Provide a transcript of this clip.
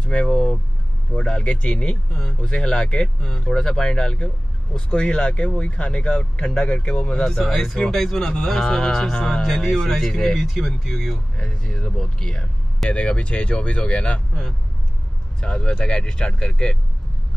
उसमें वो डाल के चीनी, उसे हिला के, थोड़ा सा पानी डाल के उसको ही हिला के वही खाने का ठंडा करके वो मजा आता था। Ice cream type बनाता था। जेली और आइसक्रीम के बीच की बनती होगी वो। ऐसी चीजें तो बहुत की है। ये देख अभी 6:24 हो गया ना, 7 बजे तक एडिट स्टार्ट करके।